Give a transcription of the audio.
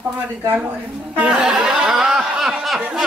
Pangregalo.